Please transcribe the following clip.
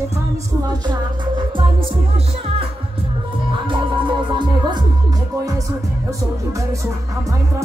Vai me esculachar, vai me esculachar. A meus amigos, reconheço, eu sou de berço. A mãe.